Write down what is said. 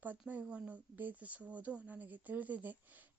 ಪದ್ಮವ್ಯೂಹವನ್ನು ಭೇದಿಸುವುದು ನನಗೆ ತಿಳಿದಿದೆ.